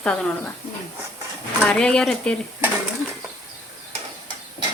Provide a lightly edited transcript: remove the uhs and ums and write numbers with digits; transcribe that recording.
ಅದ ನೋಡುವ, ಭಾರಿ ಆಗ್ಯಾವ್ರಿ ಅತ್ತೀರಿ.